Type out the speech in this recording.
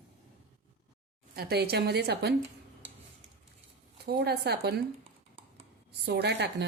आता याच्यामध्येच आपण थोडासा सोडा टाकणार.